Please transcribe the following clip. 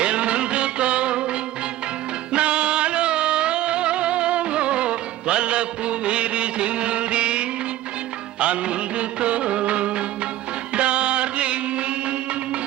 ఎందుకో నాలో వలపు విరిసింది, అందుకో డార్లింగ్.